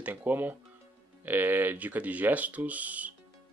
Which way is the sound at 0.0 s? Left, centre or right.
Right.